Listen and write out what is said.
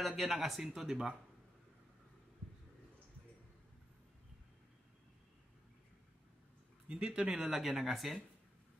Nilalagyan ng asin to, di ba? Hindi to nilalagyan ng asin?